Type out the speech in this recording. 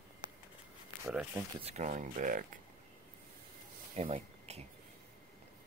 But I think it's growing back. Hey, Mikey.